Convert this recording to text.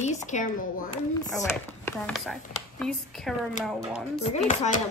These caramel ones. Oh wait, wrong side. These caramel ones. We're gonna try them.